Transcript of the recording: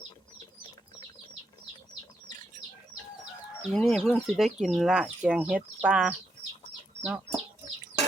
ปีนี้เพิ่งสิได้กินละแกงเห็ดป่า เนาะ